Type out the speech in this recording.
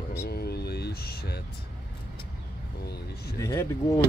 Holy shit. Holy shit. They had to go over.